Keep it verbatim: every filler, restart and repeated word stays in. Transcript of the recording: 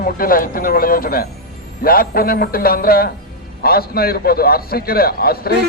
ಮುಟ್ಟಿಲ್ಲ ಎತ್ತಿನಹೊಳೆ ಯೋಜನೆ. ಯಾಕೆ ಕೊನೆ ಮುಟ್ಟಿಲ್ಲ ಅಂದ್ರೆ ಹಾಸನ ಇರ್ಬೋದು, ಅರಸೀಕೆರೆ.